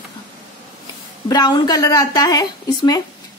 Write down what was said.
Brown colour आता है इसमें।